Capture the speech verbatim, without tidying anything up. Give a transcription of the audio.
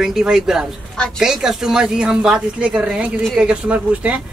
पच्चीस ग्राम्स। अच्छा। कई कस्टमर जी, हम बात इसलिए कर रहे हैं क्योंकि कई कस्टमर पूछते हैं।